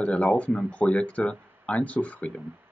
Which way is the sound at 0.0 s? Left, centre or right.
Left.